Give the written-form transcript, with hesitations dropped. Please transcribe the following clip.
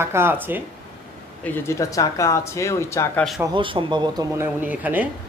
চাকা আছে, এই যে যেটা চাকা আছে ওই চাকা সহ সম্ভবত মনে হয় উনি এখানে।